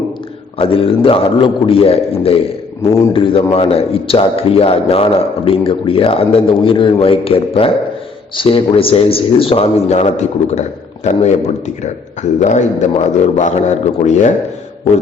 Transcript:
அதிலிருந்து அருளக்கூடிய இந்த மூன்று விதமான இச்சா, கிரியா, ஞானம் அப்படிங்கக்கூடிய அந்தந்த உயிரின் வகைக்கேற்ப செய்யக்கூடிய செயல் செய்து சுவாமி ஞானத்தை கொடுக்கிறார், தன்மையப்படுத்துகிறார். அதுதான் இந்த மாதவர் பாகனாக இருக்கக்கூடிய ஒரு.